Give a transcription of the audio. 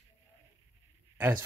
As